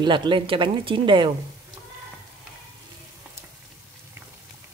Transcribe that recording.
Lật lên cho bánh nó chín đều.